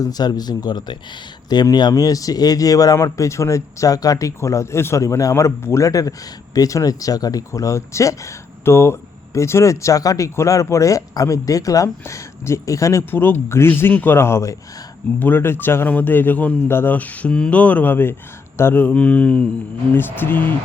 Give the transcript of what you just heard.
Servicing করাতে। তেমনি আমিও এসেছি। এই যে এবার আমার পেছনের চাকাটি খোলা, সরি মানে আমার বুলেটের পেছনের চাকাটি খোলা হচ্ছে। তো পেছনের চাকাটি খোলার পরে আমি দেখলাম যে এখানে পুরো গ্রিজিং করা হবে বুলেটের চাকার মধ্যে। এই দেখুন দাদা সুন্দরভাবে তার মিস্ত্রি।